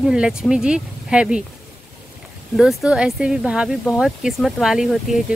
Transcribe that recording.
लक्ष्मी जी है भी। दोस्तों ऐसे भी भाभी बहुत किस्मत वाली होती है जो।